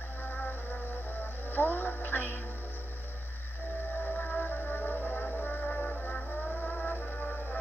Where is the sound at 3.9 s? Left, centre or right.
Left.